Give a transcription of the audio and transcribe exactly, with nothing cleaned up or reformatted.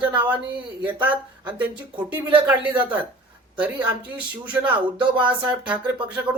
नावाने येतात आणि त्यांची खोटी बिलं काढली जातात. तरी आमची शिवसेना उद्धव बाळासाहेब ठाकरे पक्षाकडून.